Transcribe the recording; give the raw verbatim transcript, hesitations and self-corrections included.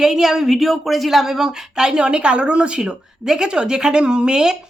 সেই নিয়ে আমি ভিডিও করেছিলাম এবং তাই নিয়ে অনেক আলোড়নও ছিল। দেখেছো, যেখানে মেয়ে।